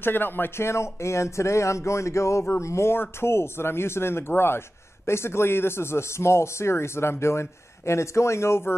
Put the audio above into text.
Checking out my channel, and today I'm going to go over more tools that I'm using in the garage. Basically, this is a small series that I'm doing, and it's going over